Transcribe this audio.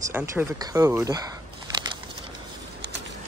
Let's enter the code.